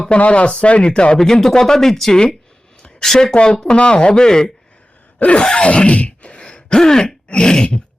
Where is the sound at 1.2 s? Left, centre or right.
Centre.